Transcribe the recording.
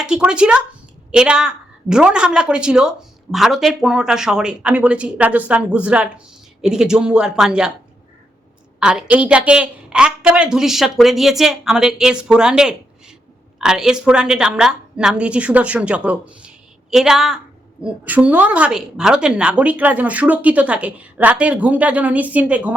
কি করেছিল? এরা ড্রোন হামলা করেছিল ভারতের 15টা শহরে। আমি বলেছি রাজস্থান, গুজরাট, এদিকে জম্মু আর পাঞ্জাব। আর এইটাকে একেবারে ধূলিসাৎ করে দিয়েছে আমাদের S-400। আর S-400 আমরা নাম দিয়েছি সুদর্শন চক্র। এরা সুন্দরভাবে ভারতের নাগরিকরা যেন সুরক্ষিত থাকে, রাতের ঘুমটা যেন নিশ্চিন্তে ঘুমা।